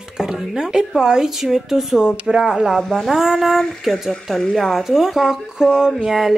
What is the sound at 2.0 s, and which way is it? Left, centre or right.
Speech, right.